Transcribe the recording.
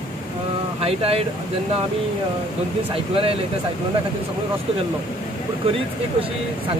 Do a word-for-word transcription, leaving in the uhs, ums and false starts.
हाय tied जेन्ना आमी दोन तीन सायक्लोन आयले, त्या सायक्लोना खातीर सगळो रस्तो गेल्लो. पूण खरीच एक अशी सांग.